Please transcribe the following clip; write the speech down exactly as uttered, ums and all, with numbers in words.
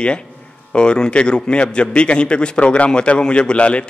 है और उनके ग्रुप में अब जब भी कहीं पे कुछ प्रोग्राम होता है वो मुझे बुला लेते।